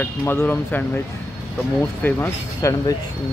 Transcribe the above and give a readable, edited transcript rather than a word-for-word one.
Madhuram sandwich, the most famous sandwich in